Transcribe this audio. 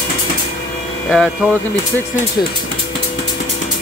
Total is gonna be 6 inches.